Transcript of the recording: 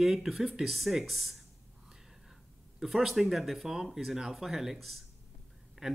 To 56, the first thing that they form is an alpha helix, and